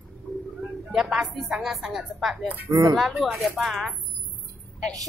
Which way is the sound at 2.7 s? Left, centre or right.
Right.